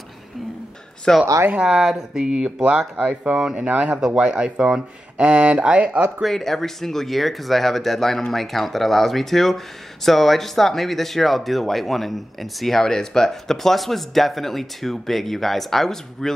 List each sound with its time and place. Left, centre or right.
1.1 s speech: centre
1.5 s speech: centre
6.2 s speech: centre